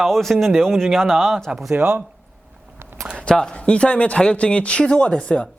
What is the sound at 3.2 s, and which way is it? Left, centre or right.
A woman's voice, centre.